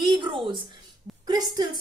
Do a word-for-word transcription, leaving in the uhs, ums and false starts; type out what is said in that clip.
Regrows crystals.